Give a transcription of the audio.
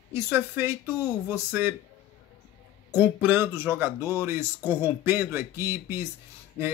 Isso é feito você comprando jogadores, corrompendo equipes,